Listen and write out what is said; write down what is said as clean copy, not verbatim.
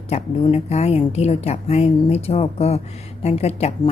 จับดูนะคะ อย่างที่เราจับให้ไม่ชอบก็ท่านก็จับใหม่